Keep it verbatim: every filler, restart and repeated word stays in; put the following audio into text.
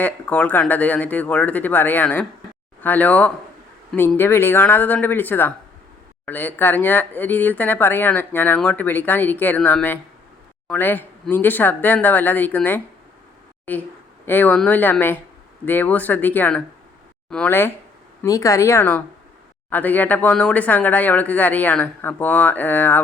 Call കണ്ടത്. എന്നിട്ട് call എടുത്തിട്ട് പറയാണ്, ഹലോ, നിന്റെ വിളി കാണാത്തതുകൊണ്ട് വിളിച്ചതാ. അവള് കരഞ്ഞ രീതിയിൽ തന്നെ പറയാണ്, ഞാൻ അങ്ങോട്ട് വിളിക്കാനിരിക്കായിരുന്നു അമ്മേ. മോളെ, നിന്റെ ശബ്ദം എന്താ വല്ലാതിരിക്കുന്നേ? ഏയ് ഏയ് ഒന്നുമില്ല അമ്മേ. ദേവു ശ്രദ്ധിക്കുകയാണ്. മോളെ, നീ കരയാണോ? അത് കേട്ടപ്പോൾ ഒന്നുകൂടി സങ്കടമായി അവൾക്ക് കരയാണ്. അപ്പോൾ.